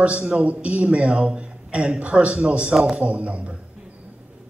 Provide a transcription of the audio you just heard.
Personal email and personal cell phone number.